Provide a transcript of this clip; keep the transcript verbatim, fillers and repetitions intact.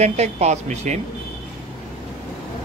Zentech P O S machine.